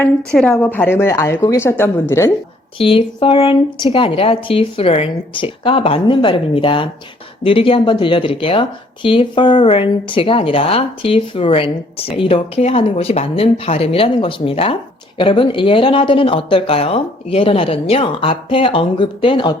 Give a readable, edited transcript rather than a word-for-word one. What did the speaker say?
Different라고 발음을 알고 계셨던 분들은 different가 아니라 different가 맞는 발음입니다. 느리게 한번 들려드릴게요. different가 아니라 different 이렇게 하는 것이 맞는 발음이라는 것입니다. 여러분, yet another는 어떨까요? Yet another는요, 앞에 언급된